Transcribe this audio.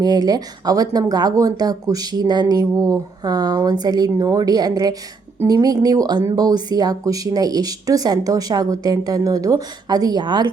ಮೇಲೆ ಅವತ್ತು ನಮ್ಗೆ ಆಗುವಂತಹ ಖುಷಿನ ನೀವು ಒಂದ್ಸಲಿ ನೋಡಿ, ಅಂದರೆ ನಿಮಗೆ ನೀವು ಅನುಭವಿಸಿ ಆ ಖುಷಿನ ಎಷ್ಟು ಸಂತೋಷ ಆಗುತ್ತೆ ಅಂತ ಅನ್ನೋದು ಅದು ಯಾರು.